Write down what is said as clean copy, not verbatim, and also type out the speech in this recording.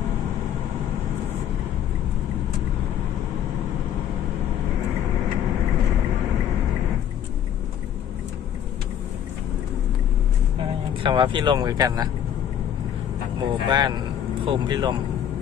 คำว่าพิลมคือกันนะ หมู่บ้านภูมิพิลม